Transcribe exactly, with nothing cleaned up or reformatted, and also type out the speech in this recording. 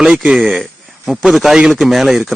கொலைக்கு முப்பது காய்களுக்கு மேல இருக்கிற.